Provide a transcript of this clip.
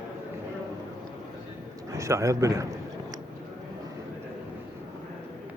İşte hayat böyle.